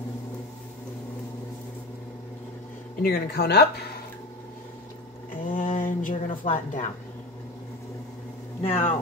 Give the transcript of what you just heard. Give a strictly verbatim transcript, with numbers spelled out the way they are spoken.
And you're gonna cone up and you're gonna flatten down. Now,